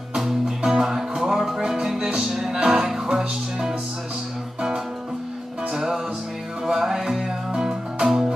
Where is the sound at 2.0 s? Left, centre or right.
Right.